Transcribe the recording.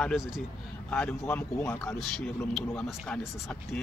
Ezithi hayi mfo kaMgube, ungaqala usishiye kulo mculo kaMaskandi, sisakudinga.